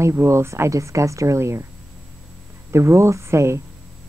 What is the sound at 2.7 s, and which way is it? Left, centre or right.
Speech, right.